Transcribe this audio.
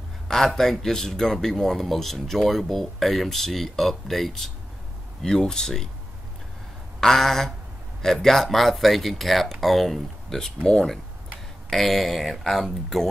I think this is going to be one of the most enjoyable AMC updates you'll see. I have got my thinking cap on this morning, and I'm going